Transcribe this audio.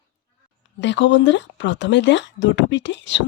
দেখো বন্ধুরা, প্রথমে দেয়া দুটো পিঠে।